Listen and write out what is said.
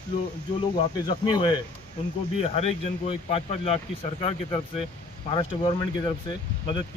जो लोग वहाँ पे ज़ख्मी हुए हैं, उनको भी हर एक जन को एक 5-5 लाख की सरकार की तरफ से, महाराष्ट्र गवर्नमेंट की तरफ से मदद की।